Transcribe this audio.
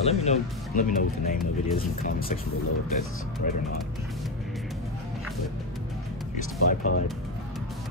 Let me know what the name of it is in the comment section below if that's right or not. But here's the bipod.